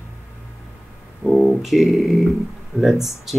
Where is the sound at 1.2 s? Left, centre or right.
Centre.